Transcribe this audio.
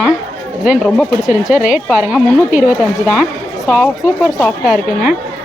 Design ரொம்ப பிடிச்சிருந்துச்சி. Rate பாருங்கள், 325 தான். சூப்பர் சாஃப்டாக இருக்குங்க.